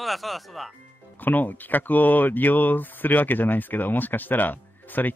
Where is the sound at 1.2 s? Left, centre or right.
Left.